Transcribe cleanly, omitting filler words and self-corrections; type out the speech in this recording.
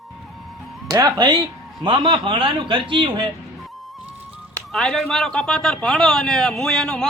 હે ભાઈ, મામા ભાણાનું ઘર ચીયું હે? આર્યો મારો કપાતર ભાણો અને હું એનો.